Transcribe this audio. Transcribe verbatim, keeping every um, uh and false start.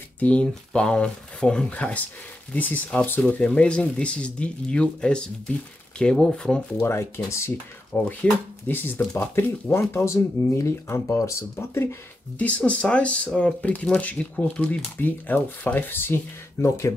fifteen pound phone, guys. This is absolutely amazing. This is the U S B cable from what I can see over here. This is the battery, one thousand milliamp hours of battery, decent size, uh, pretty much equal to the B L five C Nokia.